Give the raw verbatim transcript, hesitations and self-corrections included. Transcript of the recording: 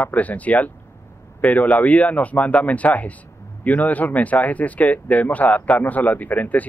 Presencial, pero la vida nos manda mensajes y uno de esos mensajes es que debemos adaptarnos a las diferentes